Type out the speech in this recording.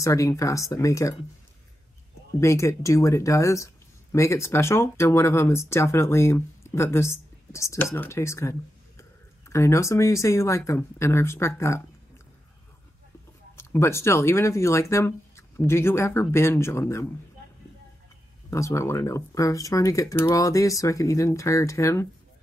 SardineFest that make it do what it does, make it special. And one of them is definitely that this just does not taste good. And I know some of you say you like them, and I respect that. But still, even if you like them, do you ever binge on them? That's what I want to know. I was trying to get through all of these so I could eat an entire tin.